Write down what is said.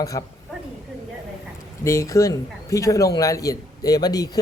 ครับ ก็ดีขึ้นเยอะเลยค่ะ ดีขึ้น พี่ช่วยลงรายละเอียดว่าดีขึ้น